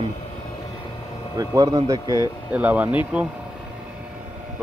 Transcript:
Recuerden de que el abanico.